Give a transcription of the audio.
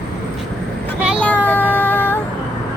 Hello!